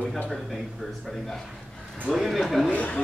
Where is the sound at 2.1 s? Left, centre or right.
Centre.